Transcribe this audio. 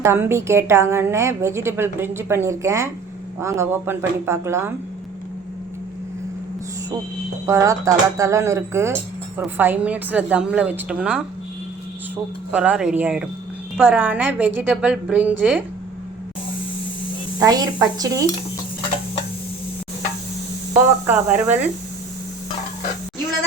தம்பி கேட்டாங்கன்னு வெஜிடபிள் பிரிஞ்சு பண்ணியிருக்கேன். வாங்க ஓப்பன் பண்ணி பார்க்கலாம். சூப்பராக தலை தலைன்னு இருக்குது. ஒரு 5 மினிட்ஸில் தம்மில் வச்சிட்டோம்னா சூப்பராக ரெடி ஆகிடும். சூப்பரான வெஜிடபிள் பிரிஞ்சு, தயிர் பச்சடி, கோவக்காய் வறுவல். இவ்வளோ.